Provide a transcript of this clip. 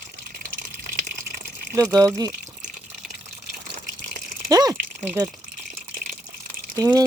Lo, gagi. Ah! My God. Tingnan.